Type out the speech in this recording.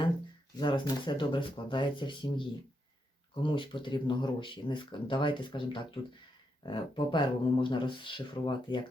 Зараз не все добре складається в сім'ї. Комусь потрібно гроші. Давайте скажемо так, тут по-первому можна розшифрувати як.